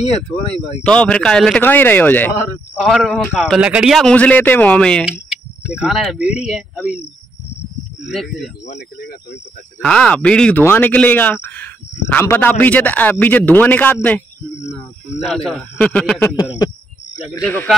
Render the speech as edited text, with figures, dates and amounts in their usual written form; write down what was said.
है थोड़ा ही भाई। तो फिर का लटका ही रहे हो जाए। और वो तो लकड़ियाँ घूस लेते वहाँ में। खाना है बीड़ी है अभी देखते जाओ। धुआं निकलेगा तभी पता चलेगा। हाँ बीड़ी धुआं निकलेगा, हम पता पीछे पीछे धुआं निकाल दें। ना देखो।